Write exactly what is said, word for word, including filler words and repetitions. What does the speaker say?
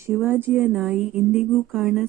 ಶಿವಾಜಿಯ ನಾಯಿ ಇಂದಿಗೂ ಕಾಣ.